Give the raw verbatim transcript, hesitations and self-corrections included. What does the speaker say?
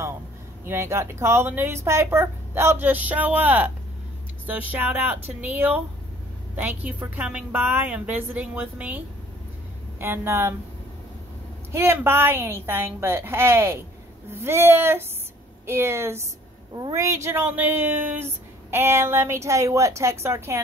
You ain't got to call the newspaper. They'll just show up. So shout out to Neil. Thank you for coming by and visiting with me. And um, he didn't buy anything, but hey, this is regional news. And let me tell you what, Texarkana